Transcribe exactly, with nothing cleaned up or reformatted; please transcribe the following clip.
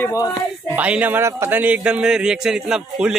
बहुत भाई ने हमारा पता नहीं एकदम मेरे रिएक्शन इतना फुल।